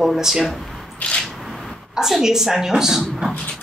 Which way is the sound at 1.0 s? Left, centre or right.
Left.